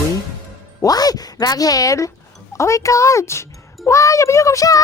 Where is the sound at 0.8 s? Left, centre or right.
Left.